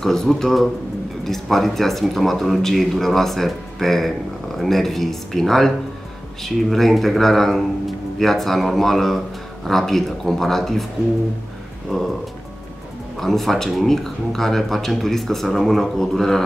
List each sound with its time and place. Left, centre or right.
0.0 s speech: centre
11.9 s speech: centre
13.2 s speech: centre